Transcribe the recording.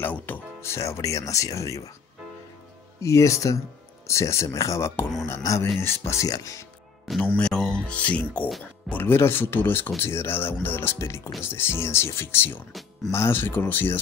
Auto se abrían hacia arriba y esta se asemejaba con una nave espacial. Número 5. Volver al Futuro es considerada una de las películas de ciencia ficción más reconocidas.